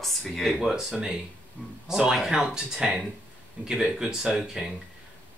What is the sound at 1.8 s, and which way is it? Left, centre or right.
Speech, centre.